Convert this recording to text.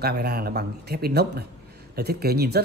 Camera là bằng thép inox này. Để thiết kế nhìn rất.